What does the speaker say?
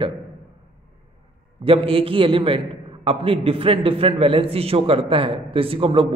जब एक ही एलिमेंट अपनी different different valency show करता है तो इसी को हम लोग।